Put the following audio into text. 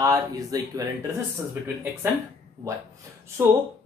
R is the equivalent resistance between X and Y. So